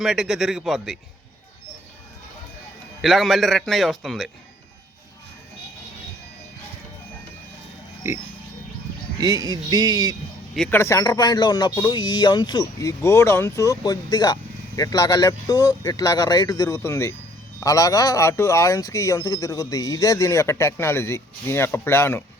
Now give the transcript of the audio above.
ఆటోమేటిక్గా తిరిగిపోద్ది. ఇలాగ మళ్ళీ రిటర్న్ అయ్యి వస్తుంది. ఇది ఇక్కడ సెంటర్ పాయింట్లో ఉన్నప్పుడు ఈ అంచు, ఈ గోడ అంచు కొద్దిగా ఇట్లాగా లెఫ్ట్ ఇట్లాగా రైట్ తిరుగుతుంది. అలాగా అటు ఆ అంచుకి ఈ అంచుకి తిరుగుద్ది. ఇదే దీని యొక్క టెక్నాలజీ, దీని యొక్క ప్లాను.